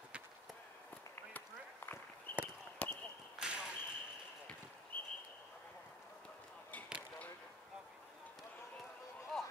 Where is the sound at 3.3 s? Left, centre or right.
Centre.